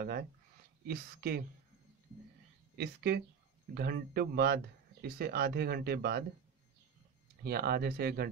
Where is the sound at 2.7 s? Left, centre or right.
Right.